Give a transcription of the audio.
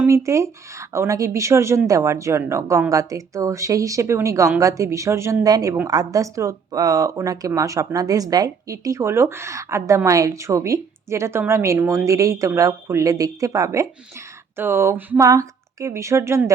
দশমীতে ওনাকে বিসর্জন দেওয়ার জন্য গঙ্গাতে। তো সেই হিসেবে উনি গঙ্গাতে বিসর্জন দেন এবং আদ্যাস্ত্র ওনাকে মা স্বপ্নাদেশ দেয়। এটি হলো আদ্যা মায়ের ছবি, যেটা তোমরা মেন মন্দিরেই তোমরা খুললে দেখতে পাবে। তো মাকে বিসর্জন।